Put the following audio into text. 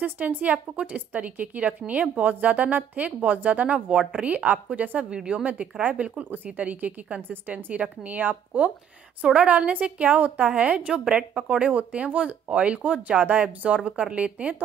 Consistency आपको कुछ इस तरीके की रखनी है, बहुत ज़्यादा ना थिक, बहुत ज़्यादा ना वाटरी, आपको जैसा वीडियो में दिख रहा है बिल्कुल उसी तरीके की कंसिस्टेंसी रखनी है आपको। सोडा डालने से क्या होता है, जो ब्रेड पकौड़े होते हैं वो ऑयल को ज़्यादा एब्जॉर्ब कर लेते हैं, तो